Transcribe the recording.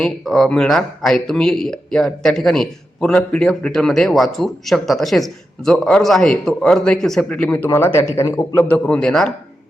मिळणार आहे. तुम्ही त्या ठिकाणी पूर्ण PDF डिटेलमध्ये वाचू शकता. तसेच जो अर्ज आहे तो अर्ज देखील सेपरेटली मी तुम्हाला त्या ठिकाणी उपलब्ध करून देणार.